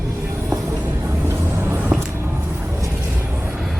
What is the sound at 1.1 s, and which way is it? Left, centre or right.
Music, right.